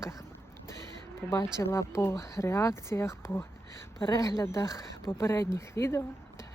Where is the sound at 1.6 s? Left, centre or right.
Left.